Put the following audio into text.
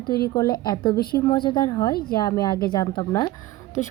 তৈরি করলে এত বেশি মজাদার হয় যা আমি আগে জানতাম না। তো।